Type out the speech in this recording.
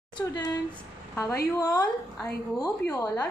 Students, how are you all? I hope you all are